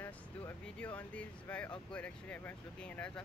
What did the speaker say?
Just do a video on this. It's very awkward actually, everyone's looking at us.